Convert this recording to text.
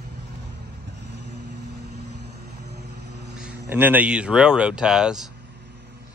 And then they use railroad ties.